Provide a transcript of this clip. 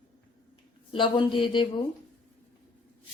লবণ দিয়ে দেব।